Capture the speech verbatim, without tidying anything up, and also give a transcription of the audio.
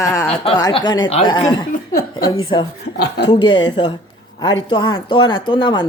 또 알 꺼냈다. 여기서 두 개에서 알이 또 하나 또 하나 또 남았네.